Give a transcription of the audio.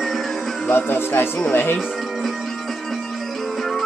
Love those guys anyways.